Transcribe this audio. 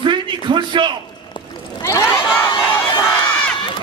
声援に感謝。